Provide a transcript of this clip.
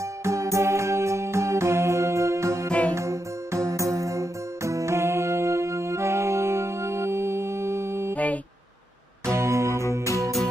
Hey. Hey.